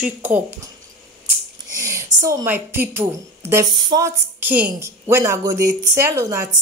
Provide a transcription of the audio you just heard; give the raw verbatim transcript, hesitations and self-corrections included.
Cup. So my people, the fourth king when I go dey tell una.